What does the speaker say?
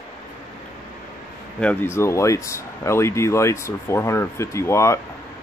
They have these little lights, LED lights, they're 450 watt.